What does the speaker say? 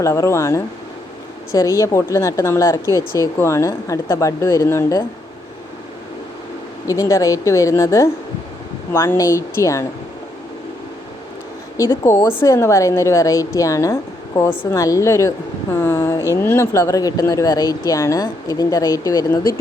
ഫ്ലവറുമാണ്. ചെറിയ പോട്ടിൽ നട്ട് നമ്മൾ ഇറക്കി വെച്ചേക്കുവാണ്. അടുത്ത ബഡ് വരുന്നുണ്ട്. ഇതിന്റെ റേറ്റ് വരുന്നത് 180 ആണ്. ഇത് കോസ് എന്ന് പറയുന്നൊരു വെറൈറ്റിയാണ്. കോസ് നല്ലൊരു എന്നും ഫ്ലവർ കിട്ടുന്നൊരു വെറൈറ്റിയാണ്. ഇതിന്റെ റേറ്റ് വരുന്നത്.